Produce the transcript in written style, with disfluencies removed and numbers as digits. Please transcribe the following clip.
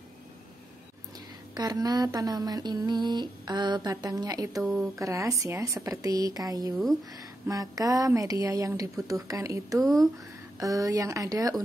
Karena tanaman ini batangnya itu keras ya, seperti kayu, maka media yang dibutuhkan itu yang ada.